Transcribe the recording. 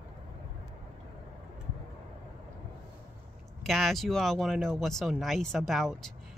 Guys, you all want to know what's so nice about